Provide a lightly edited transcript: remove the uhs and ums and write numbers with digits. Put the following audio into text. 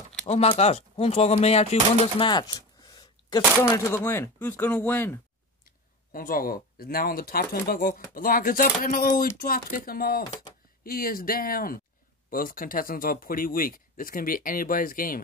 Oh my gosh, Hornswoggle may actually win this match. Gets thrown into the ring. Who's gonna win? Hornswoggle is now on the top turnbuckle, but Lock is up and oh, he drops kick him off. He is down. Both contestants are pretty weak. This can be anybody's game.